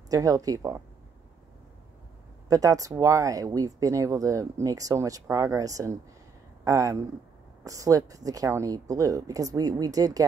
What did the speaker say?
They're hill people. But that's why we've been able to make so much progress and flip the county blue, because we did get.